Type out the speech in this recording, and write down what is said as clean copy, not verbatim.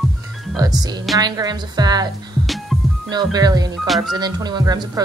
Let's see, 9 grams of fat, no, barely any carbs, and then 21 grams of protein.